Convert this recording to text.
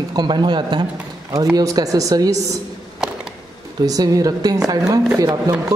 Combine हो जाते हैं। और ये उसका एसेसरीज, तो इसे भी रखते हैं साइड में, फिर आप लोगों को।